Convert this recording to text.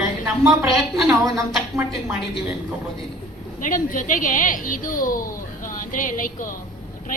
ನಮ್ಮ ಪ್ರಯತ್ನ ನಾವು ನಮ್ಮ ತಕ್ಕ ಮಟ್ಟಿಗೆ ಮಾಡಿದ್ದೀವಿ ಅನ್ಕೋಬೋದು ಇದು. ಮೇಡಮ್, ಜೊತೆಗೆ ಇದು ಅಂದ್ರೆ ಲೈಕ್.